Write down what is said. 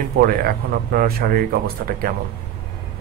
পরে এখন আপনার শারীরিক অবস্থাটা কেমন?